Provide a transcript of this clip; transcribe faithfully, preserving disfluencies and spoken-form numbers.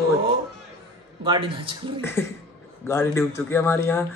गाड़ी ना चल रही, गाड़ी डूब चुकी है हमारे यहाँ।